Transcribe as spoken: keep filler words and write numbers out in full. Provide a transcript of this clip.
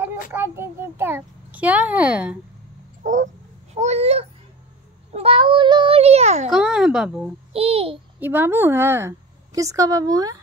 क्या है? कहाँ है बाबू? ये बाबू है? किसका बाबू है?